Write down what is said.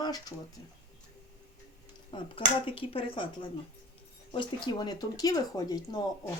Намащувати. А, показати, який переклад, ладно. Ось такі вони тонкі виходять, но о.